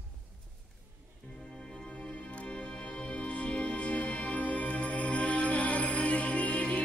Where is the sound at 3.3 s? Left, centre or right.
Left.